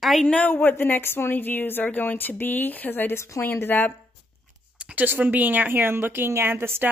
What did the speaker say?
I know what the next morning views are going to be because I just planned it up just from being out here and looking at the stuff.